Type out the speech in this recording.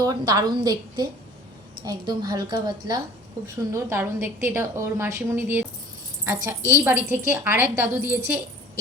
দারুণ দেখতে, একদম হালকা পাতলা, খুব সুন্দর, দারুণ দেখতে। এটা ওর মাসিমণি দিয়ে। আচ্ছা, এই বাড়ি থেকে আর এক দাদু দিয়েছে।